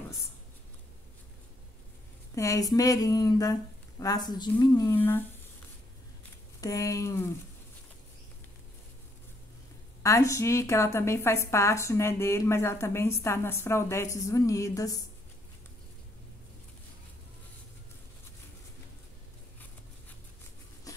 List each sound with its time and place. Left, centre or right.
2.3 s a woman's voice: centre
6.6 s a woman's voice: centre
10.0 s a woman's voice: centre